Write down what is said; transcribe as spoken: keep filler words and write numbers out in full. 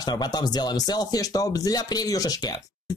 Потом сделаем селфи, чтобы для превьюшечки.